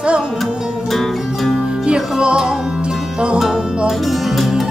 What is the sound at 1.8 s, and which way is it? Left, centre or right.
Music, centre.